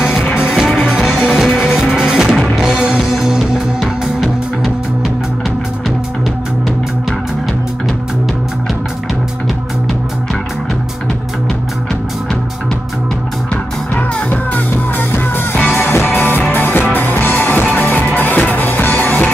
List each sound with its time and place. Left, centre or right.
0.2 s music: centre
0.5 s music: centre
1.1 s music: centre
2.3 s music: centre
13.9 s music: left
15.8 s music: left